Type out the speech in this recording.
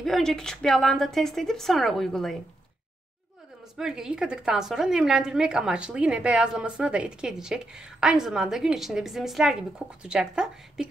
Önce küçük bir alanda test edip sonra uygulayın. Uyguladığımız bölgeyi yıkadıktan sonra nemlendirmek amaçlı yine beyazlamasına da etki edecek. Aynı zamanda gün içinde bizi misler gibi kokutacak da bir